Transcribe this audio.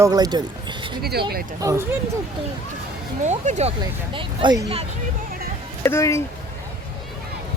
Chocolate മതി. എനിക്ക് chocolate. Mock ചോക്ലേറ്റാ. ഏത് വഴി?